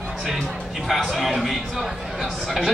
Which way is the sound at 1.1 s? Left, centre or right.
Centre.